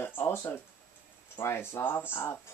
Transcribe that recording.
Also Trislav.